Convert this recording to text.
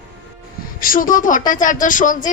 Shubho Bhattacharya, Sanjeev.